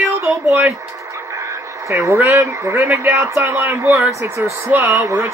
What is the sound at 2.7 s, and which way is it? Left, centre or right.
Speech, right.